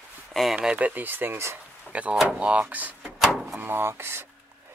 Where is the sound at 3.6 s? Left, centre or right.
Right.